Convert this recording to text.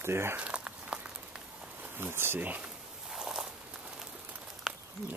There. Let's see.